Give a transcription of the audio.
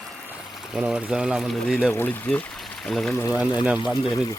போன வருஷமெல்லாம் வந்து இதில் குளித்து நல்ல சந்தோஷம். என்ன வந்து எனக்கு.